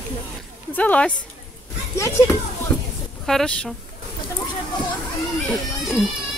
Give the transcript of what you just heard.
Залазь. Я через Хорошо. Потому что я по горкам умею лазить.